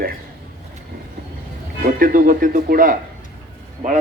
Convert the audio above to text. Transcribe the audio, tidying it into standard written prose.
ಗೊತ್ತಿದ್ದು ಗೊತ್ತಿದ್ದು ಕೂಡ ಬಹಳ.